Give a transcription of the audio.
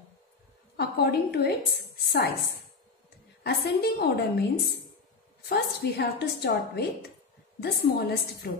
according to its size. Ascending order means first we have to start with the smallest fruit.